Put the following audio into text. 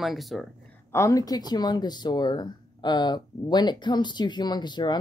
Humungousaur. Omni-Kix Humungousaur, when it comes to Humungousaur, I'm